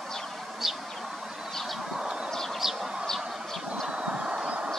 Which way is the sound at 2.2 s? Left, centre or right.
Centre.